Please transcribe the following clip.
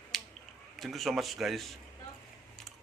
Thank you so much, guys.